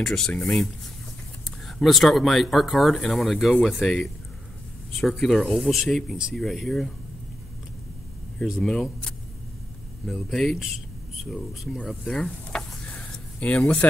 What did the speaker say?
Interesting to me. I'm going to start with my art card, and I'm going to go with a circular oval shape. You can see right here. Here's the middle of the page, so somewhere up there. And with that